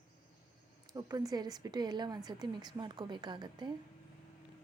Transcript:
ಉಪ್ಪನ್ನು ಸೇರಿಸ್ಬಿಟ್ಟು ಎಲ್ಲ ಒಂದು ಸತಿ ಮಿಕ್ಸ್ ಮಾಡ್ಕೋಬೇಕಾಗತ್ತೆ.